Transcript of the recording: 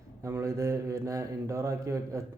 നമ്മളിത് പിന്നെ ഇൻഡോറാക്കി.